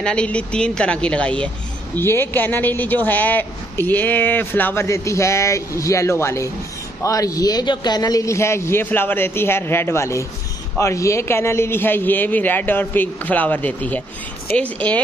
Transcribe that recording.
कैना लिली तीन तरह की लगाई है। ये कैना लिली जो है ये फ्लावर देती है येलो वाले, और ये जो कैना लिली है ये फ्लावर देती है रेड वाले, और ये कैना लिली है ये भी रेड और पिंक फ्लावर देती है। इस एक।